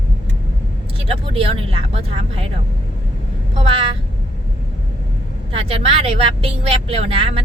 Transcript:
คิดเอาผู้เดียวนี่ล่ะบ่ถามไผดอก เพราะว่า ถ้าจันมาได้ว่าปิ้งแวบแล้วนะมัน